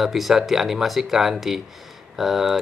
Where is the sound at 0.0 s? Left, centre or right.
Centre.